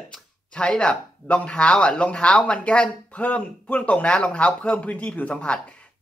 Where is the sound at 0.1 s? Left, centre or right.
Centre.